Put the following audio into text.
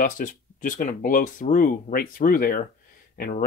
Dust is just going to blow through right through there and